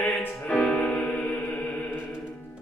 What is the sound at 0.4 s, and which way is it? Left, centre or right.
Music, left.